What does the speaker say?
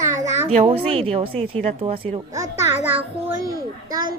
เดี๋ยวสิ เดี๋ยวสิ ทีละตัวสิลูก ตอเต่าดอคุณตอน